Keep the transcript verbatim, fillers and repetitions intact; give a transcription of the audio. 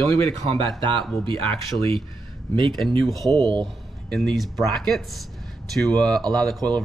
The only way to combat that will be actually make a new hole in these brackets to uh, allow the coilover.